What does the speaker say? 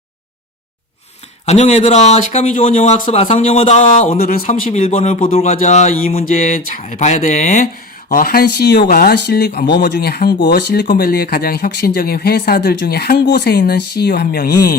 안녕 얘들아, 식감이 좋은 영어학습 아상영어다. 오늘은 31번을 보도록 하자. 이 문제 잘 봐야 돼. 한 CEO가 뭐뭐 중에 한 곳, 실리콘밸리의 가장 혁신적인 회사들 중에 한 곳에 있는 CEO 한 명이.